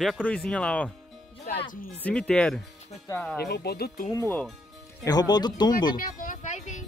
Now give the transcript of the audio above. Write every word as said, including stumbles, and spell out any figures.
Vê a cruzinha lá, ó. Cemitério. Ele roubou do túmulo. Ele roubou do túmulo. Minha avó vai vir.